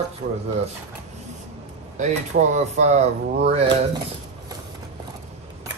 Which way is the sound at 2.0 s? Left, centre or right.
Right.